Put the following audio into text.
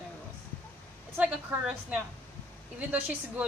It's like a curse na even though she's good.